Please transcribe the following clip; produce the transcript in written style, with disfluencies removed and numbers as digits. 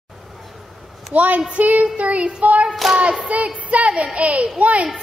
1, 2, 3, 4, 5, 6, 7, 8. 1,